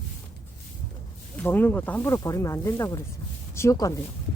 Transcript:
먹는 것도 함부로 버리면 안 된다 그랬어요. 지옥 간대요.